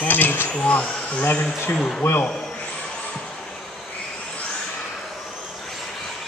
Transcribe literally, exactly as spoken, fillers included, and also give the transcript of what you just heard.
Ten eight Swan, eleven two Will.